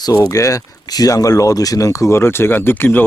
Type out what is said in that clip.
속에 귀한 걸 넣어두시는 그거를 제가 느낌적으로.